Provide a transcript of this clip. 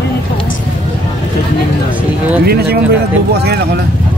Sige nga, tingnan Hindi na si Ma'am nga natin. nagbubukas ngayon, ako na.